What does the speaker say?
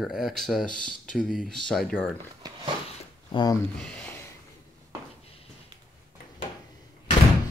Your access to the side yard.